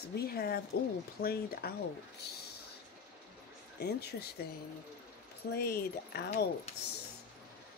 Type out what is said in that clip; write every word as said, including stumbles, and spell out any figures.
We have, ooh, played out. Interesting. Played out.